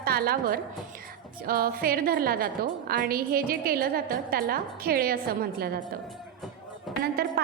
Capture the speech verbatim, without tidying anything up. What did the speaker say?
तालावर फेर धरला जातो आणि हे जे केलं जातं त्याला खेळे असं म्हटलं जातं. त्यानंतर.